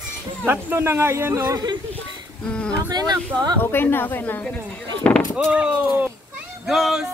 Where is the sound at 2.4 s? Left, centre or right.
Centre.